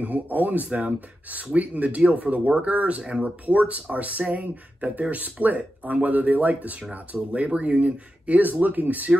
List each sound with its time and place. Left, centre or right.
0.0 s speech: right